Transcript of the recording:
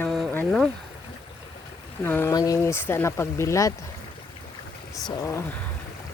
Ng ano, ng mangingisda na pagbilad. So,